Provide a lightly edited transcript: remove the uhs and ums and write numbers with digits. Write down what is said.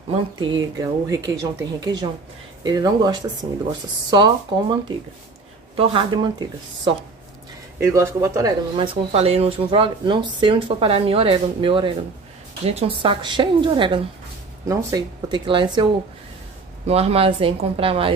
Manteiga, ou requeijão, tem requeijão. Ele não gosta assim, ele gosta só com manteiga. Torrada e manteiga, só. Ele gosta que eu boto orégano, mas como falei no último vlog, não sei onde foi parar meu orégano. Gente, um saco cheio de orégano. Não sei, vou ter que ir lá no armazém comprar mais.